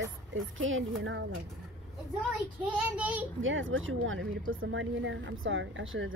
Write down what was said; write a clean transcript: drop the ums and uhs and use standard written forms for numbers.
It's candy and all of it. It's only candy? Yes, what you wanted me to put some money in there? I'm sorry. I should have.